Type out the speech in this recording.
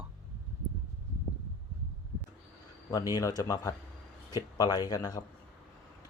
วันนี้เราจะมาผัดเผ็ดปลาไหลกันนะครับ